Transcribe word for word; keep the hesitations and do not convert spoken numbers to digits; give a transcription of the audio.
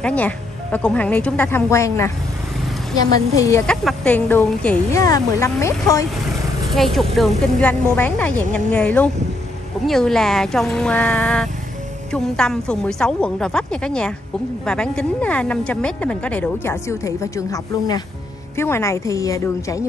Cả nhà. Và cùng Hằng Ni chúng ta tham quan nè. Nhà mình thì cách mặt tiền đường chỉ mười lăm mét thôi, ngay trục đường kinh doanh mua bán đa dạng ngành nghề luôn, cũng như là trong uh, trung tâm phường mười sáu quận Gò Vấp nha cả nhà. Cũng và bán kính năm trăm mét là mình có đầy đủ chợ, siêu thị và trường học luôn nè. Phía ngoài này thì đường chảy.